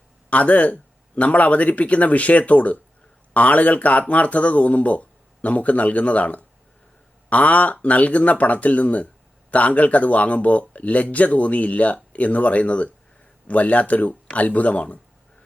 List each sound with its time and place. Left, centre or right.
0.3 s speech: left